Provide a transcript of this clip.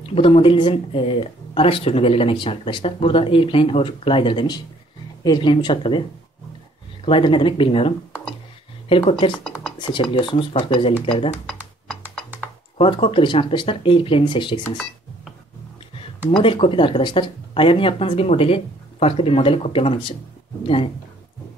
Bu da modelinizin araç türünü belirlemek için arkadaşlar. Burada airplane or glider demiş. Airplane uçak tabi. Glider ne demek bilmiyorum. Helikopter seçebiliyorsunuz farklı özelliklerde. Quadcopter için arkadaşlar airplane'i seçeceksiniz. Model copy de arkadaşlar, ayarını yaptığınız bir modeli farklı bir modele kopyalamak için. Yani.